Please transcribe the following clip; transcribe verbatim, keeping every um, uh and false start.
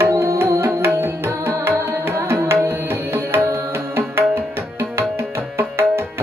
Narayan.